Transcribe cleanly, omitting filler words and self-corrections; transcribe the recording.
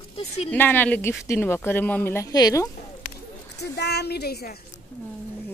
नानाले gift दिनुभएको अरे मम्मीलाई, हेरौँ। दामी रहेछ।